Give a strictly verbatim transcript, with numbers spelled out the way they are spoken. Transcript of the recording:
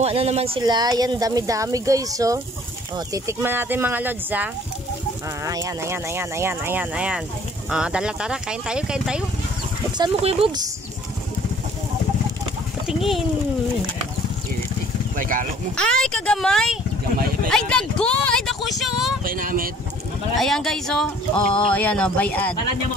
Kuha na naman sila. Ayan, dami-dami guys, oh. Oh, titikman natin mga lods, ha. Ah, ayan, ayan, ayan, ayan, ayan, ayan. Ah, dala, tara, kain tayo, kain tayo. Buksan mo, Kuya Bugs. Patingin. May kalo mo. Ay, kagamay. Gamay. Ay, dago! Ay, dako siya, oh. Pay namit. Ayan, guys, oh. Oo, ayan, oh, bayad.